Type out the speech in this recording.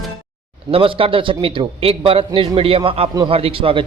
નમસ્કાર દર્શક મિત્રો, એક ભારત ન્યૂઝ મીડિયામાં આપનું હાર્દિક સ્વાગત.